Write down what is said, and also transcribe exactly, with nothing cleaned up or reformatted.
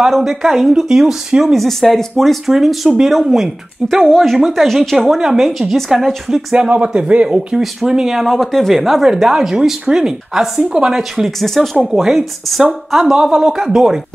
Acabaram decaindo e os filmes e séries por streaming subiram muito. Então hoje muita gente erroneamente diz que a Netflix é a nova T V ou que o streaming é a nova T V. Na verdade, o streaming, assim como a Netflix e seus concorrentes, são a nova locadora.